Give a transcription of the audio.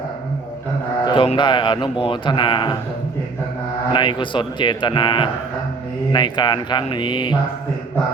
อนุโมทนา จงได้อนุโมทนา กุศลเจตนา ในกุศลเจตนา ครั้งนี้ ในการครั้งนี้ มติตัง